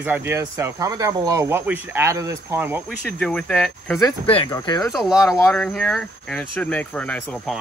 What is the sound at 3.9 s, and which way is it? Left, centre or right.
Speech, centre.